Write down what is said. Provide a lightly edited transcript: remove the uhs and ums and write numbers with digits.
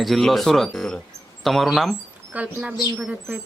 જિલ્લો સુરત. તમારું નામ? કલ્પનાબેન ભરતભાઈ.